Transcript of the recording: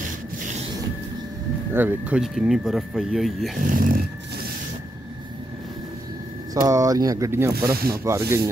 ایہہ ویکھو جی کنی برف پئی ہوئی اے، ساریاں گڈیاں برف نال بھر گئیاں۔